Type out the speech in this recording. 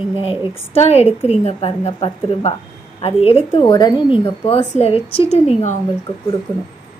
நீங்கள் எக்ஸ்ட்ரா எடுக்கிறீங்க பாருங்கள் 10 ரூபா, அது எடுத்து உடனே நீங்கள் பர்ஸில் வச்சுட்டு நீங்கள் அவங்களுக்கு கொடுக்கணும்.